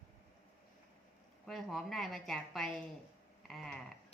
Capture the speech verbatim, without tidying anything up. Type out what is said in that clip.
กล้วยหอมได้มาจากไป อ่า